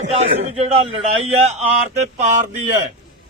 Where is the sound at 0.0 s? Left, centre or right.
Centre.